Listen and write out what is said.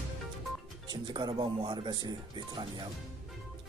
İkinci Qarabağ müharibəsi veteranıyam.